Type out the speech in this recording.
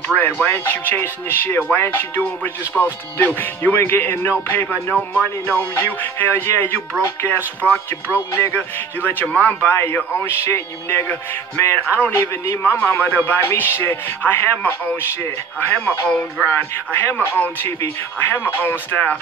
Bread? Why ain't you chasing your shit? Why ain't you doing what you're supposed to do? You ain't getting no paper, no money, no you. Hell yeah, you broke ass fuck, you broke nigga. You let your mom buy your own shit, you nigga. Man, I don't even need my mama to buy me shit. I have my own shit. I have my own grind. I have my own TV. I have my own style.